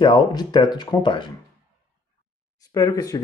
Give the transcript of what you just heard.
De teto de contagem. Espero que este